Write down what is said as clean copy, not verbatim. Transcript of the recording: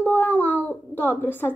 Bojom, ali dobro, sad.